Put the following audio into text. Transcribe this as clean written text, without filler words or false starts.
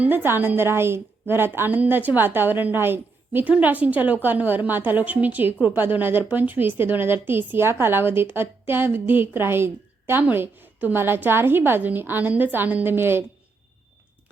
आनंदच आनंद राहील. घरात आनंदाचे वातावरण राहील. मिथुन राशींच्या लोकांवर माता लक्ष्मीची कृपा 2025 ते 2030 या कालावधीत अत्याधिक राहील. त्यामुळे तुम्हाला चारही बाजूनी आनंदच आनंद मिळेल.